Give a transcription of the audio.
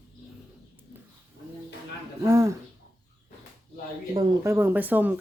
เออ เบิ่งไปเบิ่งไปชม